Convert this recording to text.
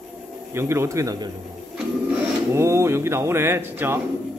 연기를 어떻게 남겨, 저거. 오, 연기 나오네, 진짜.